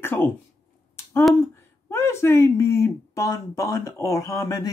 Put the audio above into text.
Cool. Where's Amy, Bun Bun, or Harmony?